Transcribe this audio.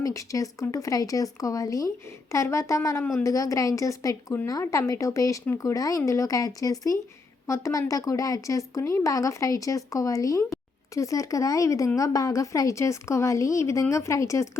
Mix చేసుకుంటూ fry చేసుకోవాలి. తర్వాత మనం ముందుగా గ్రైండ్ చేసి పెట్టుకున్న టమాటో పేస్ట్ని కూడా ఇందులోకి యాడ్ చేసి మొత్తం అంతా కూడా యాడ్ చేసుకుని బాగా ఫ్రై చేసుకోవాలి. చూసారు కదా, ఈ విధంగా బాగా ఫ్రై చేసుకోవాలి. ఈ విధంగా ఫ్రై చేసుకున్న.